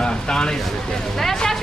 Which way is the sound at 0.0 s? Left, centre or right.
Centre.